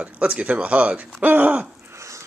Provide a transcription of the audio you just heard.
Let's give him a hug. Ah!